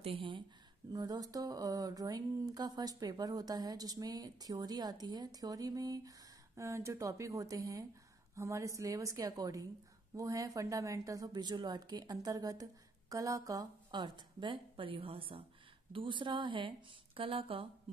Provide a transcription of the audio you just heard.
हैं। दोस्तों, ड्राइंग का फर्स्ट पेपर होता है जिसमें थ्योरी आती है। थ्योरी में जो टॉपिक होते हैं हमारे सिलेबस के अकॉर्डिंग वो है fundamentals of visual art के अंतर्गत कला का अर्थ व परिभाषा। दूसरा है कला का।